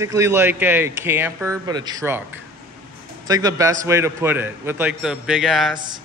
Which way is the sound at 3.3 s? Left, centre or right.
Centre.